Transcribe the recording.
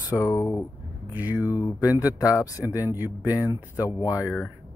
So you bend the tops and then you bend the wire.